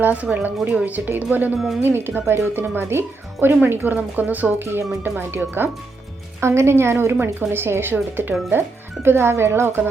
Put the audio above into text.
Glass വെള്ളം കൂടി ഒഴിച്ചിട്ട് ഇതുപോലെ ഒന്ന് മുങ്ങി നിൽക്കുന്ന പരുവത്തിന് മതി. 1 മണിക്കൂർ നമുക്കൊന്ന് സോക്ക് ചെയ്യാൻ വേണ്ടി മാറ്റി വെക്കാം. അങ്ങനെ ഞാൻ 1 മണിക്കൂറിന് ശേഷം എടുത്തിട്ടുണ്ട്. ഇപ്പോൾ ഇത് ആ വെള്ളമൊക്കെ.